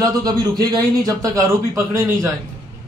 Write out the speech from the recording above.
तो कभी रुकेगा ही नहीं जब तक आरोपी पकड़े नहीं जाएंगे।